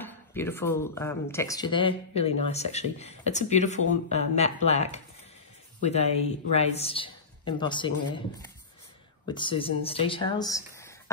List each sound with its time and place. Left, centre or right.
0.0 s speech: centre
9.3 s speech: centre